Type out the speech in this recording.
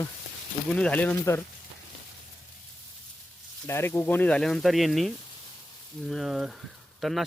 उगवणी झाल्यानंतर, डायरेक्ट उगवणी झाल्यानंतर यांनी तणनाशक.